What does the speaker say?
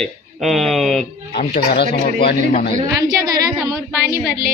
आमच्या घरासमोर पाणी म्हणायचं. आमच्या घरासमोर पाणी भरले.